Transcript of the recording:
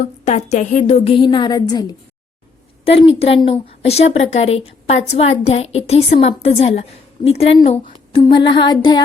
तात्या हे दोघेही नाराज झाले. तर मित्रांनो, अशा प्रकारे पाचवा अध्याय येथे समाप्त झाला. मित्रांनो, तुम्हाला हा अध्याय